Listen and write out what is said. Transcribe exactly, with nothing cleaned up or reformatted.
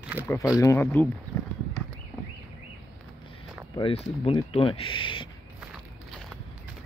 É para fazer um adubo para esses bonitões.